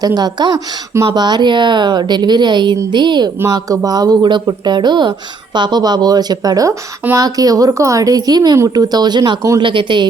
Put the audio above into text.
కాక మా భార్య డెలివరీ అయ్యింది, మాకు బాబు కూడా పుట్టాడు, పాప బాబు చెప్పాడు. మాకు ఎవరికో అడిగి మేము 2000 అకౌంట్లోకి అయితే.